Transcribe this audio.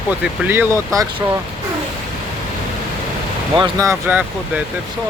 Потепліло так, що можна вже ходити в шортах.